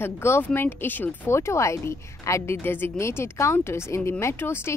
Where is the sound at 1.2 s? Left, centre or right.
Left.